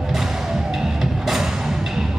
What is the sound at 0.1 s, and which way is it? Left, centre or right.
Music, centre.